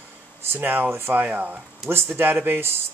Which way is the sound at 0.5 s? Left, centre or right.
Right.